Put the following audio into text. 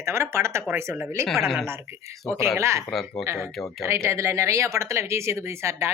தவிர படத்தை குறை சொல்லவில்லை. படம் நல்லா இருக்கு. ஓகேங்களா? சூப்பரா இருக்கு. Okay okay okay. Right. அதுல நிறைய படத்துல விஜய் சேதுபதி சார்.